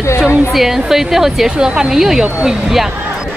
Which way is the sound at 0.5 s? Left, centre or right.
Centre.